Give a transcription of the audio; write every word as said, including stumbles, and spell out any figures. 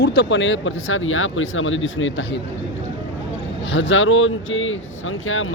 पूर्तपणे प्रतिसाद या परिसरामध्ये दिसून येत आहेत. हजारोंची संख्या.